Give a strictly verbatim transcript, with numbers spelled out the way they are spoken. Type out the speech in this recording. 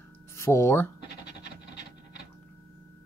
Four.